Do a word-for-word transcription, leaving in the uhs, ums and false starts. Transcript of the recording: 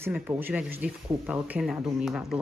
Musíme používať vždy v kúpeľke nad umývadlom.